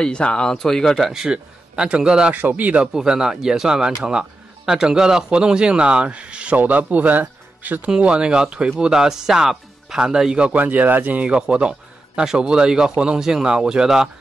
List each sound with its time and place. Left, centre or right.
0.0 s speech: centre
1.3 s a man's voice: centre
2.3 s speech: right
2.9 s speech: centre
6.5 s speech: right
7.9 s speech: centre
10.6 s speech: right
11.2 s a man's voice: centre